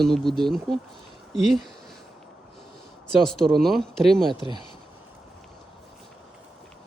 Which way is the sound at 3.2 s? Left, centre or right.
Centre.